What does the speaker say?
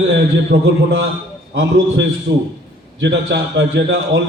যে প্রকল্পটা আমরুদ ফেজ 2, যেটা।